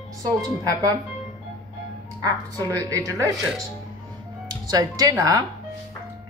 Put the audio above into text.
Salt and pepper. Absolutely delicious. So dinner.